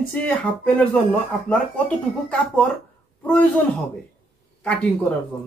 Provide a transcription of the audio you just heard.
ইঞ্চি half প্যান্টের জন্য আপনার কতটুকু কাপড় প্রয়োজন হবে কাটিং করার জন্য।